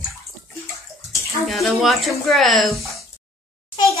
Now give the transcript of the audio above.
You gotta watch them grow. Hey.